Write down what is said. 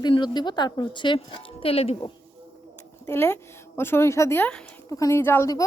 দিন রোদ দিব, তারপর হচ্ছে তেলে দিব। তেলে ও সরিষা দিয়ে একটুখানি জাল দিব।